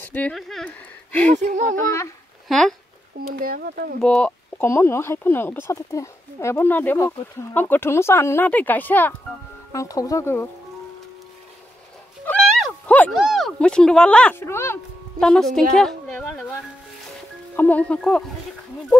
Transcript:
Di. Ha? Bo common no hai phano bwsa tete. Ebo na de bo. Am kwthwng no sa na de kaisa. Ang thokjago. Hoi, muisung de wala. Tano stingkhe. Amo wngkha ko.